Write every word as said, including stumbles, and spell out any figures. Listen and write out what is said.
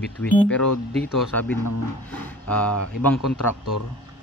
Between. Pero dito sabi ng uh, ibang contractor,